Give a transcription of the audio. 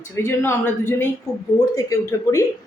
ওই জন্য আমরা দুজনেই খুব ভোর থেকে উঠে পড়ি।